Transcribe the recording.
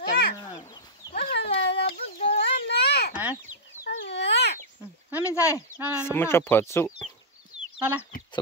Hả? Mình sai. Xong cho phở trụ.